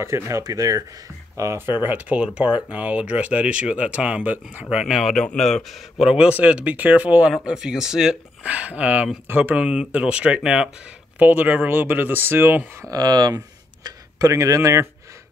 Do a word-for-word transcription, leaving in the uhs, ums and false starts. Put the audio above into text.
I couldn't help you there. Uh, if I ever have to pull it apart, and I'll address that issue at that time, but right now I don't know. What I will say is to be careful. I don't know if you can see it. Um, hoping it'll straighten out. Fold it over a little bit of the seal, um, putting it in there.